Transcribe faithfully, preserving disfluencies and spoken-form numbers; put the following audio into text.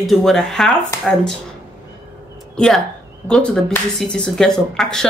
Do what I have and yeah, go to the busy city to get some action.